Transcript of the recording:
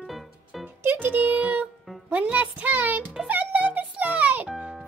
Do-do-do. One last time, because I love the slide.